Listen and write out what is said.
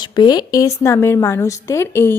আসবে এস নামের মানুষদের এই।